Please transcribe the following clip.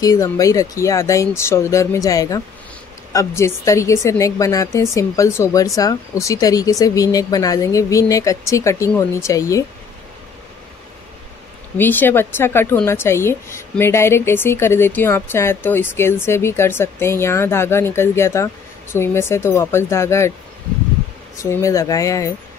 की लंबाई रखी है, आधा इंच शोल्डर में जाएगा। अब जिस तरीके से नेक बनाते हैं सिंपल सोबर सा, उसी तरीके से वी नेक बना देंगे। वी नेक अच्छी कटिंग होनी चाहिए, वी शेप अच्छा कट होना चाहिए। मैं डायरेक्ट ऐसे ही कर देती हूँ, आप चाहे तो स्केल से भी कर सकते हैं। यहाँ धागा निकल गया था सुई में से, तो वापस धागा सुई में लगाया है।